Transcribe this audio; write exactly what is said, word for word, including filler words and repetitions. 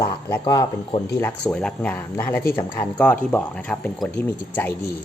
และก็เป็นคนที่รักสวยรักงามนะและที่สำคัญก็ที่บอกนะครับเป็นคนที่มีจิตใจดี